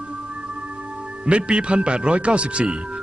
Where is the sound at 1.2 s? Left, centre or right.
Right.